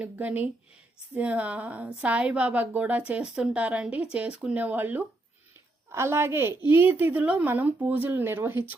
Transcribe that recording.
కానీ సాయిబాబాకు కూడా చేస్తుంటారండి చేసుకునే వాళ్ళు. అలాగే ఈ తిథిలో మనం పూజలు నిర్వహించుకోవాలి.